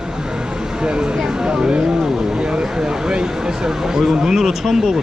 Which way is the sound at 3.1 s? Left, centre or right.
Centre.